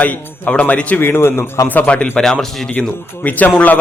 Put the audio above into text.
അവിടെ മരിച്ചു വീണുവെന്നും ഹംസപ്പാട്ടിൽ പരാമർശിച്ചിരിക്കുന്നു. മിച്ചമുള്ളവർ.